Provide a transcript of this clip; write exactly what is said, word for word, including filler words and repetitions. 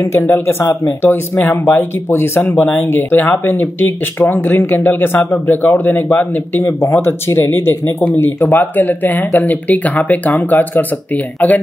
Candle के साथ में, तो इसमें हम बाई की पोजीशन बनाएंगे। तो यहाँ पे Nifty strong green candle के साथ में ब्रेकआउट देने के बाद निफ्टी में बहुत अच्छी रैली देखने को मिली। तो बात कर लेते हैं कल निफ्टी कहाँ पे काम काज कर सकती है। अगर।